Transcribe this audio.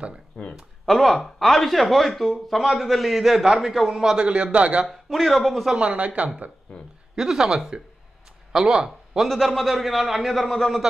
ಅಲ್ವಾ? ಆ ವಿಷಯ ಹೋಯ್ತು. ಸಮಾಜದಲ್ಲಿ ಇದೇ ಧಾರ್ಮಿಕ ಉನ್ಮಾದಗಳು ಎದ್ದಾಗ ಮುನೀರೊಬ್ಬ ಮುಸಲ್ಮಾನನಾಗಿ ಕಾಣ್ತಾನೆ. ಇದು ಸಮಸ್ಯೆ ಅಲ್ವಾ? ಒಂದು ಧರ್ಮದವರಿಗೆ ನಾನು ಅನ್ಯ ಧರ್ಮದವನು.